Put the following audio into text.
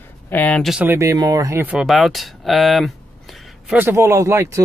And just a little bit more info about. First of all, I would like to